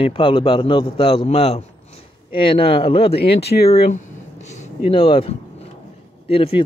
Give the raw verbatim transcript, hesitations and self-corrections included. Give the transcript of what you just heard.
Probably about another thousand miles. And uh, I love the interior. You know, I did a few.